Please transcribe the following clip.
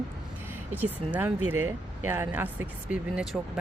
İkisinden biri. Yani aslında ikisi birbirine çok